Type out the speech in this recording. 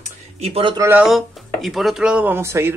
Y por otro lado vamos a ir